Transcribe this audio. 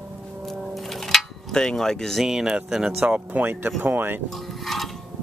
Thing like Zenith, and it's all point to point.